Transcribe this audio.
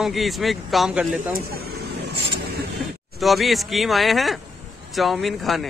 हूँ कि इसमें काम कर लेता हूँ। तो अभी स्कीम आए हैं चाउमीन खाने।